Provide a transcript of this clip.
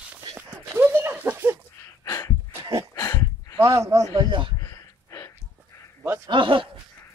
बस बस भैया बस। हाँ।